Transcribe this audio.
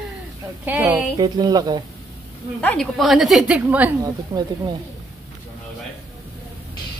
Okay. Oh, Caitlin Laki. Ay, hindi ko pa nga natitikman. Oh, tikme, tikme.